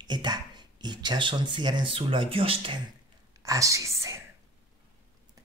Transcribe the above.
Eta itsasontziaren zuloa josten hasi zen.